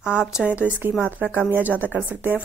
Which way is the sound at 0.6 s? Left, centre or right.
Right.